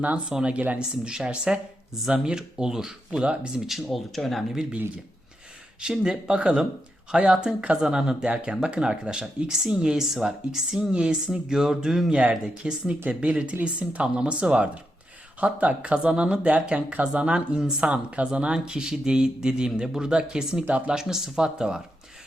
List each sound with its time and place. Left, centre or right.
0.3 s speech: centre
0.5 s speech: right
0.8 s speech: centre
3.7 s speech: centre
5.9 s speech: centre
13.1 s speech: right; by 20.7 s centre
20.7 s speech: right
20.9 s speech: centre